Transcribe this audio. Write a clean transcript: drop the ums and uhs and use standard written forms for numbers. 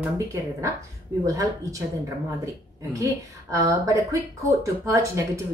நம்பிக்கை இருந்ததுன்னா we will help each otherன்ற மாதிரி. Okay, but a quick quote to purge negativity.